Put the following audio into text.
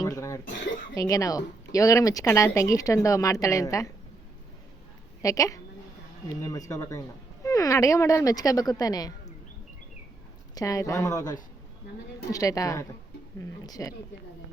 ಚೆನ್ನಾಗಿರುತ್ತೆ. ಹೆಂಗೆ ನಾವು ಇವಾಗ ಮೆಚ್ಕೊಂಡ ತಂಗಿ ಇಷ್ಟೊಂದು ಮಾಡ್ತಾಳೆ ಅಂತ? ಯಾಕೆ? ಇನ್ನೇ ಮೆಚ್ಕೋಬೇಕು ಇನ್ನು. ಅಡುಗೆ ಮಾಡೋದ್ರಲ್ಲಿ ಮೆಚ್ಕೋಬೇಕು ತಾನೆ. ಚೆನ್ನಾಗೈತಾ? ಚೆನ್ನಾಗಿ ಮಾಡೋ ಗೈಸ್. ಇಷ್ಟ ಆಯ್ತಾ? ಚೆನ್ನಾಗೈತೆ. ಹ್ಞೂ, ಸರಿ.